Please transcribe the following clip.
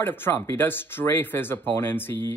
Of Trump. He does strafe his opponents. He